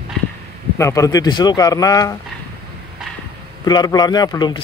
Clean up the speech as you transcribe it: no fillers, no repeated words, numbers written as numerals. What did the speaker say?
Nah, berhenti di situ karena pilar-pilarnya belum.